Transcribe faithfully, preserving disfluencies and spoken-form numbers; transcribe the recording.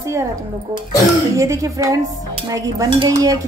आ रहा है तुम लोग को। तो ये देखिए फ्रेंड्स, मैगी बन गई है।